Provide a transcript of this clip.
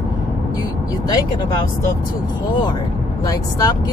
You're thinking about stuff too hard. Like, stop getting